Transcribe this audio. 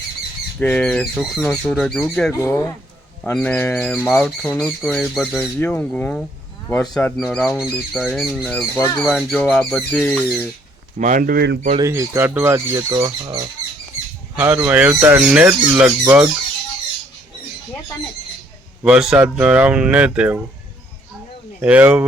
કે સુખનો સૂરજ ઉગે ગો અને માવઠું નહોતું એ બધું વ્યૂ ગયું. વરસાદનો રાઉન્ડ ઉતા એને ભગવાન જો આ બધી માંડવીને પડી કાઢવા દઈએ તો સારું. એવતા ને જ લગભગ વરસાદનો રાઉન્ડ ને તેવું એવું.